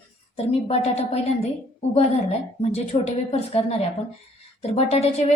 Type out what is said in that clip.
तर मी बटाटा पहिल्यांदा उभा धरलाय, म्हणजे छोटे वेफर्स करणार आहे आपण. तर बटाट्याचे.